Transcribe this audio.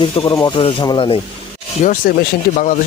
কোনো মোটরের ঝামেলা নেই। ভিউয়ার্স, এই মেশিনটি বাংলাদেশের।